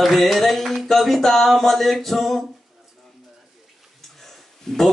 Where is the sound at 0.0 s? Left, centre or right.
Centre.